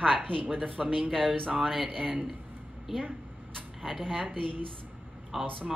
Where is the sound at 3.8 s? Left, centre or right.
Centre.